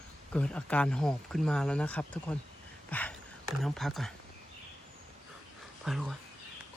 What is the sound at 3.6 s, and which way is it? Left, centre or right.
Speech, centre.